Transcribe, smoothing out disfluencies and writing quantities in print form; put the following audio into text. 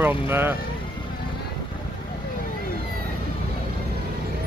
On there.